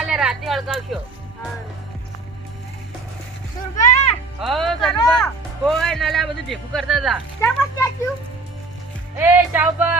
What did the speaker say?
એટલે રાતે હળગાવશો. સુરભા. હા, સંતુભા. કોઈ ના લે, આ બધું ભેગું કરતા હતા. ચાલો સ્ટેચ્યુ. એ શાહુભા.